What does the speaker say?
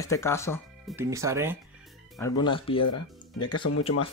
Este caso utilizaré algunas piedras, ya que son mucho más